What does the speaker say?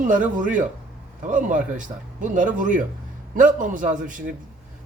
Bunları vuruyor. Tamam mı arkadaşlar? Bunları vuruyor. Ne yapmamız lazım şimdi?